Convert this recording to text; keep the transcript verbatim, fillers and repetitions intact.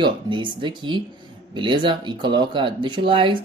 Ó, nesse daqui, beleza? E coloca, deixa o like.